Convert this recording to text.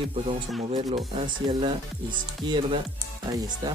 Y pues vamos a moverlo hacia la izquierda. Ahí está.